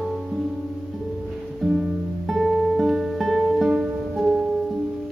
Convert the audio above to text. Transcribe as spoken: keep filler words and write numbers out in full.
(no speech)